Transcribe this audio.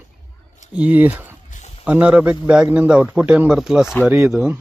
ಈ anaerobic ಬ್ಯಾಗ್ನಿಂದ output ಏನು ಬರುತ್ತಲ್ಲ ಸ್ಲರಿ, ಇದು.